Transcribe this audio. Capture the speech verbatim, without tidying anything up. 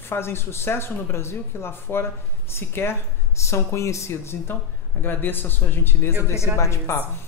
Fazem sucesso no Brasil que lá fora sequer são conhecidos. Então, agradeço a sua gentileza desse bate-papo.